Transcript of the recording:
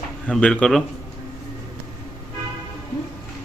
হ্যাঁ, বের করো।